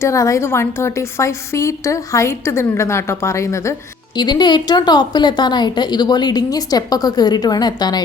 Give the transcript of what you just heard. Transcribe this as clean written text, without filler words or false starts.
അതായത് 135 feet height ഇതിനുണ്ടെന്നാട്ടോ പറയുന്നത്. ഇതിന്റെ ഏറ്റവും ടോപ്പിലെത്താനായിട്ട് ഇതുപോലെ ഇടുങ്ങിയ സ്റ്റെപ്പൊക്കെ കയറിയിട്ട് വേണം എത്താനായിട്ട്.